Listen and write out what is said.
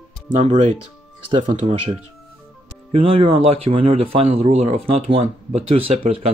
Number 8. Stefan Tomašević. You know you're unlucky when you're the final ruler of not one, but two separate countries.